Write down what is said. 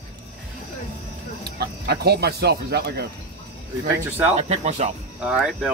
I called myself. Is that like a... You picked yourself? I picked myself. All right, Bill.